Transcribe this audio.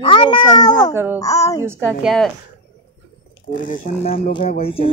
को समझा करो कि उसका क्या। तो रिलेशन में हम लोग हैं वही चलेगा।